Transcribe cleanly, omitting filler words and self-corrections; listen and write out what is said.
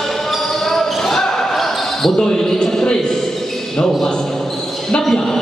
Budoy, it's a tres. No basket. Nabia.